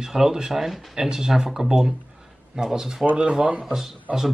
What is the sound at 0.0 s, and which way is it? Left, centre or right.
Speech, centre.